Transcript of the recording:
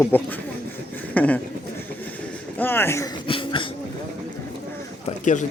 Боку. Ай. Таке життя.